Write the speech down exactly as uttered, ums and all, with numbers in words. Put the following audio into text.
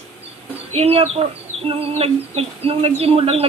Yun nga po, nung, nag, nag, nung nagsimulang.